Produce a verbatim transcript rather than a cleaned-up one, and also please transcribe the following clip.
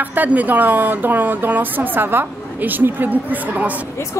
Mais dans, dans, dans l'ensemble, ça va. Et je m'y plais beaucoup sur Drancy. Est-ce qu'on